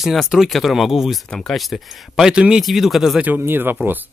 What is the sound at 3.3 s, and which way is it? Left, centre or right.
Speech, right.